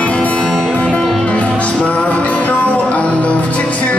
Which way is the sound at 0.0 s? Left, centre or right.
Left.